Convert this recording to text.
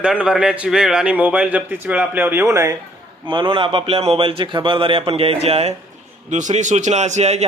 दंड भरण्याची वेळ आणि मोबाईल जप्तीची वेळ आपल्यावर येऊ नये म्हणून आपापल्या मोबाईलची खबरदारी आपण घ्यायची आहे. दुसरी सूचना अशी आहे की.